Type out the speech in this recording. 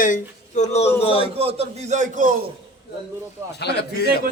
তোর লোকজন। তোর বিজয় কো।